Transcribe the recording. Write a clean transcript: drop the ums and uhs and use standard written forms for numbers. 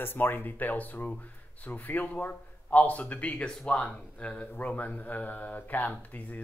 More in detail through fieldwork. Also, the biggest one, Roman camp, this